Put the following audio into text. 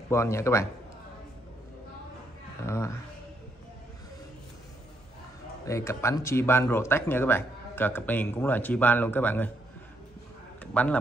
Carbon nha các bạn. Đó. Đây cặp bánh Chiban Protect nha các bạn. Cặp niền cũng là Chiban luôn các bạn ơi. Cặp bánh là.